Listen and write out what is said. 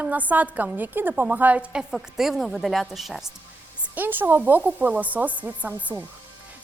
Насадкам, які допомагають ефективно видаляти шерсть. З іншого боку, пилосос від Samsung.